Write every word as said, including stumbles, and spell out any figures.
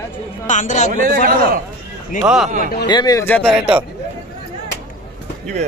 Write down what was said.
అందరూ గుర్తుపట్టరు. ఏమి జత రేటు?